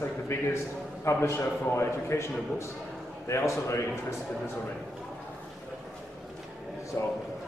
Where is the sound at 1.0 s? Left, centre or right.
Left.